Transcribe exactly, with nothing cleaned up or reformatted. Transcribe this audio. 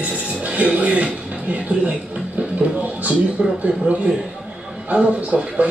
Yeah, yeah, yeah. Put it like, Put it, see, you put it up there, put it up there. I don't know if it's gonna, but.